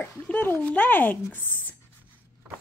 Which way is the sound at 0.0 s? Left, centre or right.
Left.